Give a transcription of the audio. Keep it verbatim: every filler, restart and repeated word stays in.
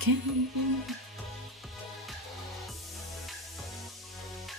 Can.